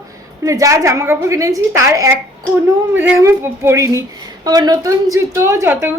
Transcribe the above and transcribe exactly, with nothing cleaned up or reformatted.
মানে যা জামা কাপড় কিনেছি তার এক কোনো মানে আমি পরিনি। আমার নতুন জুতো যত।